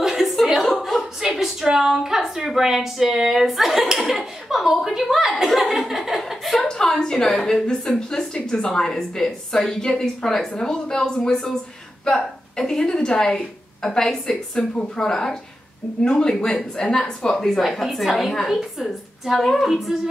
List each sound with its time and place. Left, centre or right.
0.0 s a sound: centre
1.2 s a woman's voice: centre
6.6 s a woman's voice: centre
14.6 s a woman's voice: left
17.6 s a woman's voice: centre
19.3 s a woman's voice: centre
19.7 s a woman's voice: centre